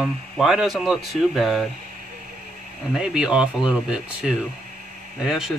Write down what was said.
Y doesn't look too bad. It may be off a little bit too. Maybe I should